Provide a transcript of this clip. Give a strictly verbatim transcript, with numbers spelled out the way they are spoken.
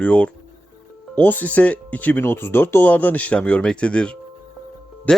Ons ise iki bin otuz dört dolardan işlem görmektedir.